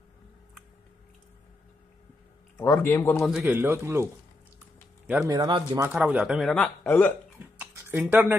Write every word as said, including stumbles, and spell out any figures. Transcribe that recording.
और गेम कौन कौन से खेल रहे हो तुम लोग? यार मेरा ना दिमाग खराब हो जाता है, मेरा ना इंटरनेट।